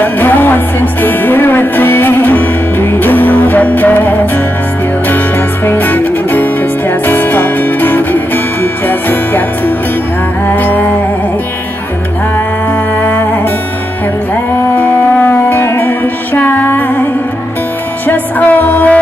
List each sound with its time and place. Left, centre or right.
0.0 s music: left
5.7 s music: left
14.8 s music: left